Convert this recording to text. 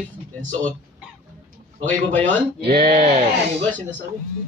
Then suot. Okay ba ba yun? Yes. Ano ba sinasabi?